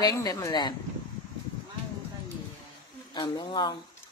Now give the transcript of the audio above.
Gắng để mình làm. Làm nó ngon.